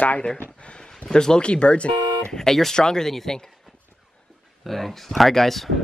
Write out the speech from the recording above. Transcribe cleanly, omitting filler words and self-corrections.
Either. There's low-key birds in. Hey, you're stronger than you think. Thanks. All right, guys.